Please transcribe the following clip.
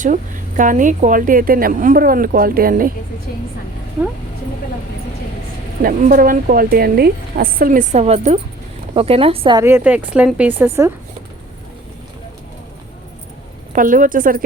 కానీ క్వాలిటీ అయితే number one quality అండి. Number one quality అండి, అస్సలు మిస్ అవ్వద్దు, ఓకేనా? శారీ అయితే ఎక్సలెంట్ పీసెస్. పళ్ళు వచ్చేసరికి.